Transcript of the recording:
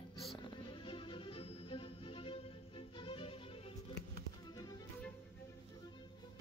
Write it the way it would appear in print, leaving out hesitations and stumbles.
So.